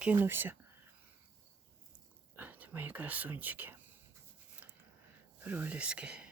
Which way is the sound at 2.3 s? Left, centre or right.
Centre.